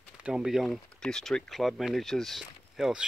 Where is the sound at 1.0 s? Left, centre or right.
Centre.